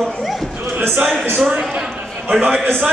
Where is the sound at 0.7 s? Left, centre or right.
Right.